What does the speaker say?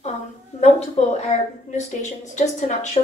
multiple Arab news stations just to not show.